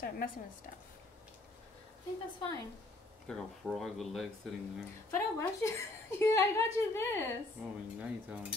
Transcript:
Start messing with stuff. I think that's fine. It's like a frog with legs sitting there. But why don't you? I got you this. Oh, now you tell me.